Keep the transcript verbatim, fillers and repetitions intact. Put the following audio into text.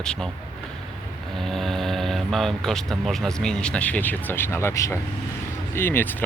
Małym kosztem można zmienić na świecie coś na lepsze i mieć trochę.